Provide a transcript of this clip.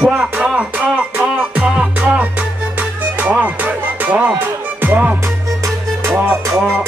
Pá, ah, ah, ah, ah, ah. Ah, ah, ah, ah, ah.